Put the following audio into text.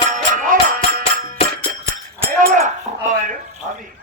అయినా కూడా అవును. అది.